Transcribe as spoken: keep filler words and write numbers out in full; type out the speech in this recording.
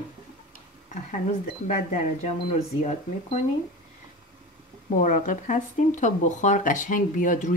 هنوز بعد درجه‌مون رو زیاد می‌کنیم، مراقب هستیم تا بخار قشنگ بیاد روی.